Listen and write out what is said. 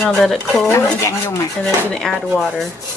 Now let it cool, Nó không văng vô mặt. And then you're going to add water.